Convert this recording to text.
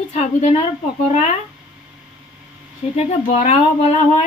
সাবুদানার পকোড়া, সেটাকে বড়াও বলা হয়।